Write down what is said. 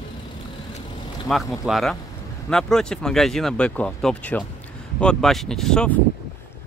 Махмутлара, напротив магазина Беко, Топчо. Вот башня часов.